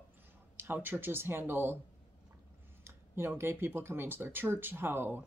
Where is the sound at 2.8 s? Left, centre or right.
Right.